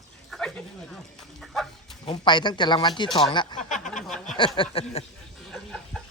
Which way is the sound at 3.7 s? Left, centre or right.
Left.